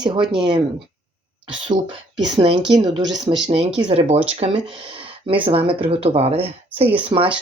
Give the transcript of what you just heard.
Сьогодні суп пісненький, але дуже смачненький, з грибочками. Ми з вами приготували. Це є смачно.